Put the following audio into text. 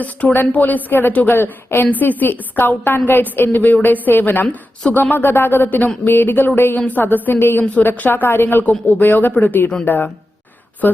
Student police കേഡറ്റുകൾ, NCC, scout and guides എന്നിവയുടെ സേവനം സുഗമ ഗതാഗതത്തിനും വേദികളുടെയും സദസ്സിന്റെയും സുരക്ഷാ കാര്യങ്ങൾക്കും ഉപയോഗപ്പെടുത്തിയിട്ടുണ്ട്.